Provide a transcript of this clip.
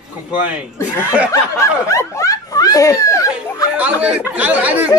Complain. I didn't.